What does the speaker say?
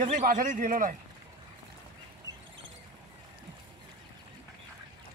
પાછળથી ઠેલો લાય.